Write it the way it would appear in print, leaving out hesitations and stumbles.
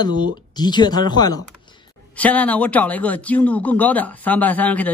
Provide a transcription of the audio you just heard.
阻的确它是坏了。现在呢，我找了一个精度更高的330K 的。